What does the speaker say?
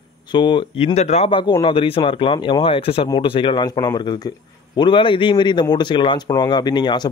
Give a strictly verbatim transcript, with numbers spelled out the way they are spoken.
So இந்த ட்ராபேக்கும் one of the ரீசனாக இருக்கலாம் Yamaha XSR motor சைக்கிளை லான்ச் பண்ணாமல் இருக்கிறதுக்கு. ஒருவேளை இதே மாரி இந்த மோட்டர் சைக்கிளை லான்ச் பண்ணுவாங்க அப்படின்னு நீங்கள் ஆசை.